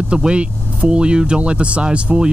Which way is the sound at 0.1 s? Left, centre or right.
Right.